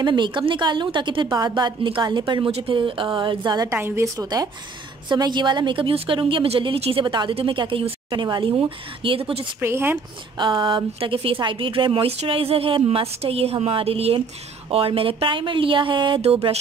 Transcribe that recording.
मैं मेकअप निकाल लूँ ताकि फिर बाद बाद निकालने पर मुझे फिर ज़्यादा टाइम वेस्ट होता है। सो मैं ये वाला मेकअप यूज़ करूँगी। मैं जल्दी जल्दी चीज़ें बता देती हूँ मैं क्या क्या यूज़ करने वाली हूँ। ये तो कुछ स्प्रे है ताकि फेस हाइड्रेट रहे, मॉइस्चराइज़र है, मस्ट है ये हमारे लिए। और मैंने प्राइमर लिया है, दो ब्रश।